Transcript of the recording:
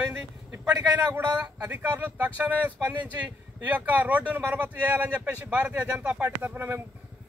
ఇప్పటికైనా కూడా అధికారులు తక్షణమే స్పందించి ఈ యొక్క రోడ్డును మరమ్మతు చేయాలని చెప్పేసి భారతీయ జనతా పార్టీ తరఫున మేము.